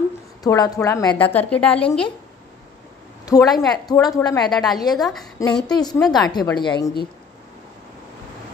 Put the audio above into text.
थोड़ा थोड़ा मैदा करके डालेंगे। थोड़ा थोड़ा मैदा डालिएगा, नहीं तो इसमें गांठें बढ़ जाएंगी।